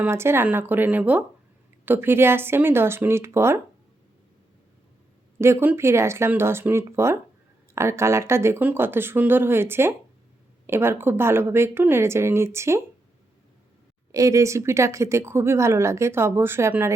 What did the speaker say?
আঁচে রান্না করে নেব। তো ফিরে আসছি আমি 10 মিনিট পর। দেখুন, ফিরে আসলাম 10 মিনিট পর, আর কালারটা দেখুন কত সুন্দর হয়েছে। এবার খুব ভালোভাবে একটু নেড়েচেড়ে নিচ্ছি। এই রেসিপিটা খেতে খুবই ভালো লাগে, তো অবশ্যই আপনারা।